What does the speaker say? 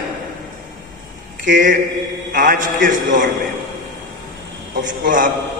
कि आज के इस दौर में उसको आप।